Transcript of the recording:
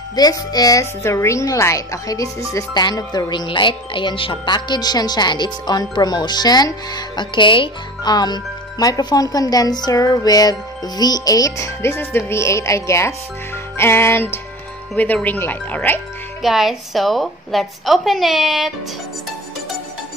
This is the ring light. Okay, this is the stand of the ring light. Ayan siya, package yan siya, and it's on promotion. Okay, microphone condenser with V8. This is the V8, I guess, and with a ring light. Alright, guys, so let's open it.